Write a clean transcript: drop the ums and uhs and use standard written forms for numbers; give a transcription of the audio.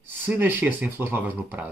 Se nascessem flores novas no prazo,